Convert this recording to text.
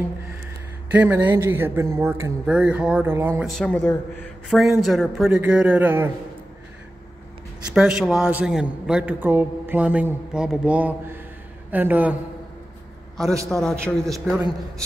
Tim and Angie have been working very hard along with some of their friends that are pretty good at specializing in electrical, plumbing, blah, blah, blah. And I just thought I'd show you this building.